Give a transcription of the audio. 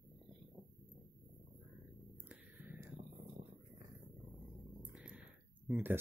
Mitä?